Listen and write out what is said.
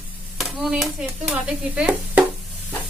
மூணையும் சேர்த்து வதக்கிட்டு.